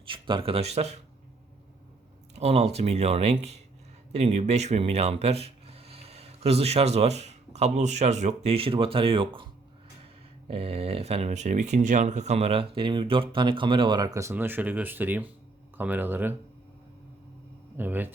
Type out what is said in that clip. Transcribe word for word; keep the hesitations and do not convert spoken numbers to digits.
Çıktı arkadaşlar. on altı milyon renk. Dediğim gibi beş bin miliamper. Hızlı şarj var. Kablosuz şarj yok. Değişir batarya yok. Ee, efendim söyleyeyim. İkinci arka kamera. Dediğim gibi dört tane kamera var arkasında. Şöyle göstereyim kameraları. Evet.